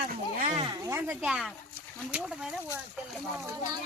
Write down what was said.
ஏன் சத்யா, நம்ம வீட்டை போய் தான்.